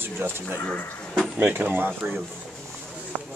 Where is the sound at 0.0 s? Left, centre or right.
Right.